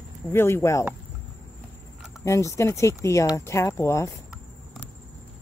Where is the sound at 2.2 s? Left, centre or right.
Centre.